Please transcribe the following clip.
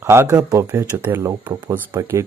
ಆಗ ಭವ್ಯ ಜೊತೆ love propose ಬಗ್ಗೆ.